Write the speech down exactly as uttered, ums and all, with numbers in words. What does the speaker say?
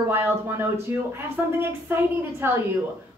Wild one oh two. I have something exciting to tell you.